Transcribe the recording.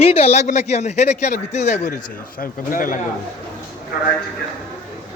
মিটা লাগবে নাকি? হেডে কি আর ভিতরে যাই বলেছে, মিটা লাগবে না।